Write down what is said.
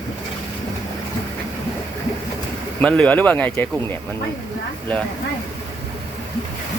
มันเหลือหรือว่าไงเจ๊กุ้งเนี่ยมัน ไม่เหลือ เหรอ ให้